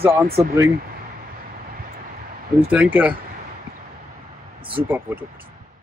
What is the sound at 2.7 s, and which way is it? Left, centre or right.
Speech, centre.